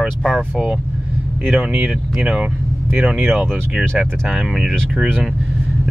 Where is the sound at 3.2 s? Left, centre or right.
Centre.